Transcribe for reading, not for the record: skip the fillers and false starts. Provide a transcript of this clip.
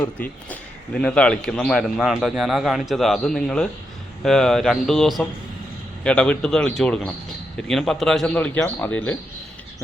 നിർത്തി ഇതിനെ തളിക്കുന്ന മരുന്നാണ്ടോ ഞാനാ കാണിച്ചത്. അത് നിങ്ങൾ 2 ദിവസം ഇടവിട്ട് തളിച്ചു കൊടുക്കണം. ശരിക്കും 10 പ്രാവശ്യം തളിക്കാം. അതിൽ.